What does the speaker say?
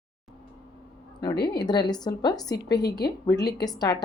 ನೋಡಿ, ಇದರಲ್ಲಿ ಸ್ವಲ್ಪ ಸಿಪ್ಪೆ ಹೀಗೆ ಬಿಡಲಿಕ್ಕೆ ಸ್ಟಾರ್ಟ್.